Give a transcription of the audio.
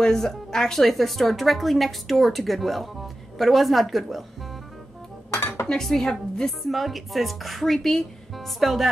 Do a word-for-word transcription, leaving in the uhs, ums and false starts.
Was actually a thrift store directly next door to Goodwill, but it was not Goodwill. Next we have this mug. It says creepy spelled out.